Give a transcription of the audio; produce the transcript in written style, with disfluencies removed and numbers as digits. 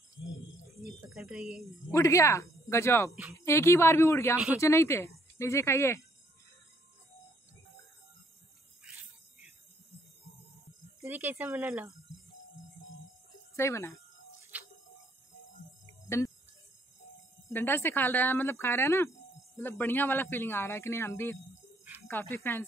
ये पकड़ रही है। उठ गया, गजब, एक ही बार भी उठ गया, हम सोचे नहीं थे। लीजिए खाइए। दीदी कैसे बना लो? सही बना। डंडा से खा रहा है, मतलब खा रहा है ना, मतलब बढ़िया वाला फीलिंग आ रहा है कि नहीं हम भी काफ़ी फैंस।